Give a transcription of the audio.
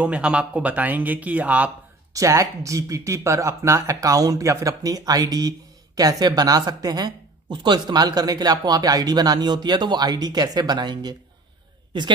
में हम आपको बताएंगे कि आप चैट जीपीटी पर अपना अकाउंट या फिर अपनी आईडी कैसे बना सकते हैं। उसको इस्तेमाल करने के लिए आपको वहां पे आईडी बनानी होती है, तो वो आईडी कैसे बनाएंगे। इसके